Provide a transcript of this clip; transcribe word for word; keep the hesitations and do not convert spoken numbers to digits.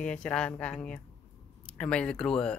ងារច្រើនការងារហើយមិនលោកគ្រូ។